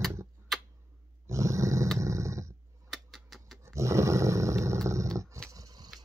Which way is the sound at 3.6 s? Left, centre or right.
Right.